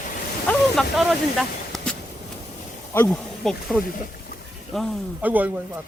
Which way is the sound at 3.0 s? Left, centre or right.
Centre.